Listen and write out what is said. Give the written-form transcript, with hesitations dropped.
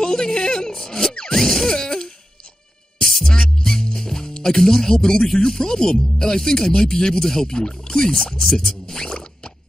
Holding hands. I could not help but overhear your problem, and I think I might be able to help you. Please, sit.